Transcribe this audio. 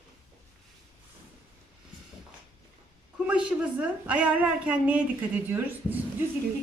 Kumaşımızı ayarlarken neye dikkat ediyoruz? Düz iplik.